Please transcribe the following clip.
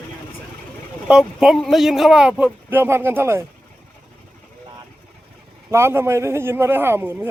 เออผมได้ยินเขาว่าเดิมพันกันเท่าไหร่ ล้าน ล้านทำไมได้ยินว่าได้50,000ไม่ใช่